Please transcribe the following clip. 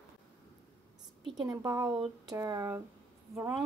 Speaking about wrong.